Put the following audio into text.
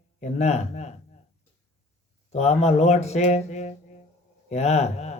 કે ના. તો આમાં લોટ છે? કે હા.